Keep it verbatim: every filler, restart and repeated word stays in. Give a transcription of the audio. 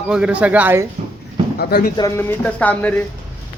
वगैरे सगळं आहे. आता मित्रांनो, मी इथंच थांबणार आहे.